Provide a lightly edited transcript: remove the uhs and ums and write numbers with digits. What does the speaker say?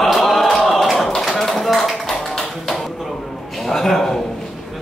고생하셨습니다. 좋더라고요.